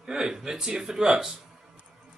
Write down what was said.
Okay, let's see if it works.